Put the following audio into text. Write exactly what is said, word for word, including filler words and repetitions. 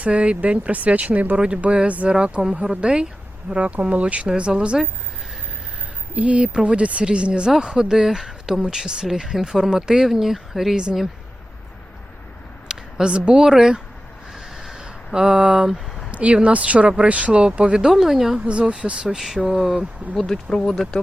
Цей день присвячений боротьбі з раком грудей, раком молочної залози. І проводяться різні заходи, в тому числі інформативні, різні збори. І в нас вчора прийшло повідомлення з офісу, що будуть проводити.